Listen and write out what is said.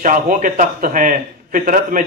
शाहों के तख्त हैं, फितरत में।